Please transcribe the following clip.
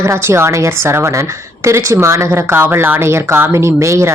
மாநகராட்சி ஆணையர் சரவணன், திருச்சி மாநகர காவல் ஆணையர் காமினி, மேயர்.